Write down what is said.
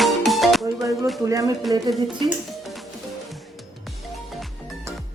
দই বড়িগুলো তুলে আমি প্লেটে দিচ্ছি।